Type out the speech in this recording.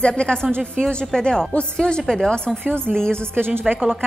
E aplicação de fios de PDO. Os fios de PDO são fios lisos que a gente vai colocar